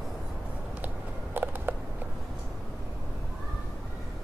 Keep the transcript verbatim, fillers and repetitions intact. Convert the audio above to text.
(no speech)